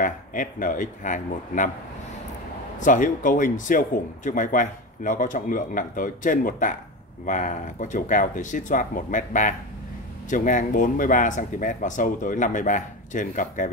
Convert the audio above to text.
SNX215. Sở hữu cấu hình siêu khủng chiếc máy quay, nó có trọng lượng nặng tới trên 1 tạ và có chiều cao tới xít soát 1m3, chiều ngang 43 cm và sâu tới 53 trên cặp.